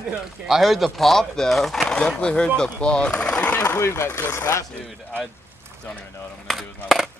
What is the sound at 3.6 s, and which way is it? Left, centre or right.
Speech, left.